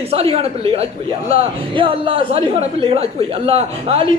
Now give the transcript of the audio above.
சாலிகான பிள்ளைகளாக்கி வை அல்லாஹ். யா அல்லாஹ், சாலிகான பிள்ளைகளாக்கி வை அல்லாஹ். ஆலிம்.